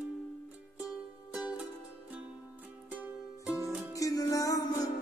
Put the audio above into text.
Rien qu'une larme.